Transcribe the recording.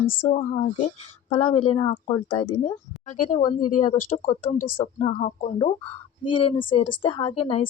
ಹಾಗೆ ಪಲಾವ್ ಎಲೆನ ಹಾಕ್ಕೊಳ್ತಾ ಇದ್ದೀನಿ. ಹಾಗೆಯೇ ಒಂದು ಹಿಡಿಯಾಗೋಷ್ಟು ಕೊತ್ತಂಬರಿ ಸೊಪ್ಪನ್ನ ಹಾಕ್ಕೊಂಡು ನೀರೇನು ಸೇರಿಸದೆ ಹಾಗೆ ನೈಸ್.